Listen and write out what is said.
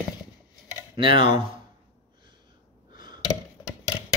Now,